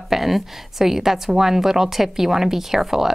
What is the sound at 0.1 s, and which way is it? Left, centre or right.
A woman's voice, centre.